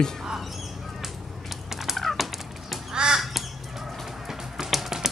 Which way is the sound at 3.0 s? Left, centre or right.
Right.